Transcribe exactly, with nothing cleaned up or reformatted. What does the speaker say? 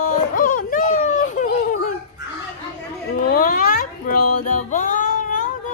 Oh no! What? Roll the ball, roll the